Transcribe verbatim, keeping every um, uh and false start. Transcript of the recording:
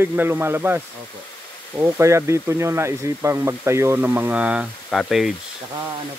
Na lumalabas. Opo. O kaya dito nyo naisipang magtayo ng mga cottage. Saka ano.